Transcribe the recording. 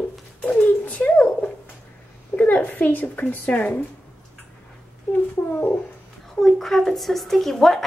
What are you do? Look at that face of concern. Holy crap, it's so sticky. What?